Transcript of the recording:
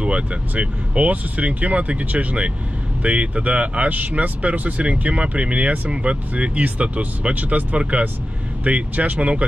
Duoti. Jisai, o susirinkimą, taigi čia žinai. Tai tada mes per susirinkimą priiminėsim vat įstatus, vat šitas tvarkas. Tai čia aš manau, kad